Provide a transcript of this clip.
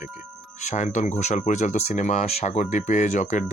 থেকে। সায়ন্তন ঘোষাল পরিচালিত সিনেমা সাগরদ্বীপে জকের।